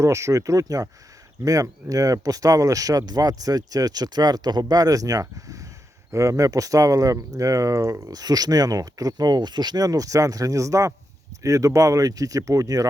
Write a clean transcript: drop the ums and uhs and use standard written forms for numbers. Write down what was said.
Вирощує трутня. Ми поставили ще 24 березня. Ми поставили сушнину, трутнову сушнину в центр гнізда і додали тільки по одній.